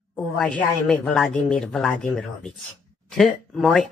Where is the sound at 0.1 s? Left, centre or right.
Centre.